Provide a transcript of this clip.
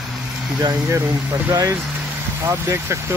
जाएंगे रूम पर। गाइस आप देख सकते हो।